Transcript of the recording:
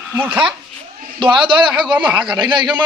મૂર્ખા, દોડા દોડા આખા ગામમાં હા કઢાઈ નાખ્યો.